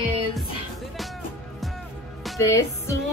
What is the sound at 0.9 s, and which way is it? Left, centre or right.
Music, centre.